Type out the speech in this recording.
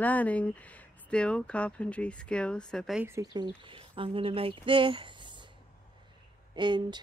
Learning still carpentry skills. So basically I'm going to make this into